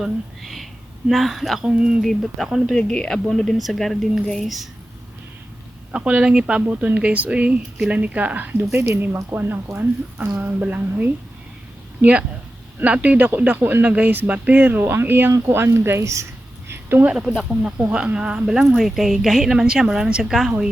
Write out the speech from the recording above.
Na akong gibot ako na abono din sa garden, guys. Ako na lang ipaaboton, guys. Uy, pila ni ka dugay din ni makuan ang kuan ang balanghoy. Nya natoy dako-dako na, guys, ba, pero ang iyang kuan, guys, tunga ra pud akong nakuha nga balanghoy kay gahi naman siya, mura man siya kahoy.